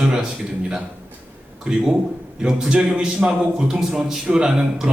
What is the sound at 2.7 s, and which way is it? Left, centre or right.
A man's voice, centre.